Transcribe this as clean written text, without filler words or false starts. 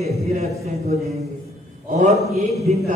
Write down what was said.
फिर एब्सेंट हो जाएंगे। और एक दिन का।